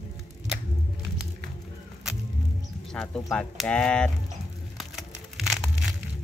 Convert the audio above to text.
Satu paket.